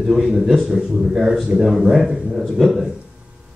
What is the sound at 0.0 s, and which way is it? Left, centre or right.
Speech, centre.